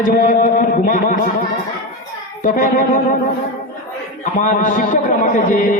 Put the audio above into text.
যখন ঘুমা, তখন আমার শিক্ষকরা আমাকে যে।